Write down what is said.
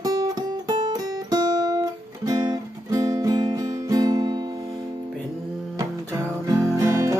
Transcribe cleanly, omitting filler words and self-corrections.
เป็นชาวนา